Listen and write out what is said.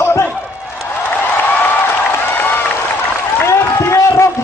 Team Tinge.